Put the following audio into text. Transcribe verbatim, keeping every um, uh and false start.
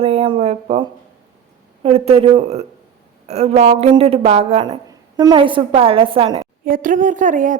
ചെയ്യാൻ പോയപ്പോൾ എടുത്തൊരു വ്ളോഗിന്റെ ഒരു ഭാഗമാണ് ഇത്. മൈസൂർ പാലസാണ്. എത്ര പേർക്കറിയാം?